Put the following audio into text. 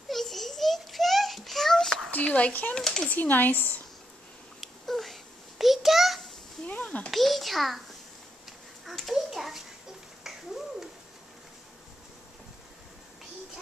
Is it house? Do you like him? Is he nice? Peter? Yeah. Peter. Peter is cool. Peter.